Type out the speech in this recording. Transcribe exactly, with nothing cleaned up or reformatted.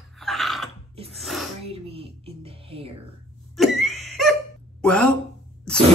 It sprayed me in the hair. Well,